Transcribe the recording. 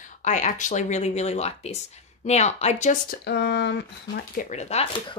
I actually really, really like this. Now, I just, I might get rid of that because